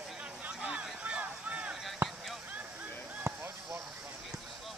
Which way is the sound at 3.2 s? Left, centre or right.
Right.